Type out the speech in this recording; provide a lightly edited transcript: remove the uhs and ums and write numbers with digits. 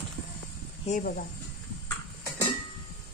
हे बघा.